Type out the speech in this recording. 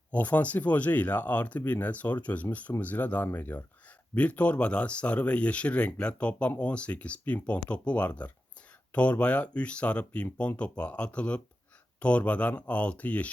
Ofansif Hoca ile artı bir net soru çözümü tüm hızıyla devam ediyor. Bir torbada sarı ve yeşil renkle toplam 18 pimpon topu vardır. Torbaya 3 sarı pimpon topu atılıp torbadan 6 yeşil